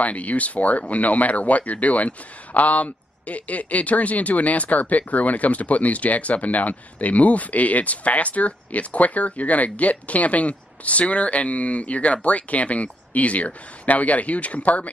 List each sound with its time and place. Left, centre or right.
0.0 s speech: left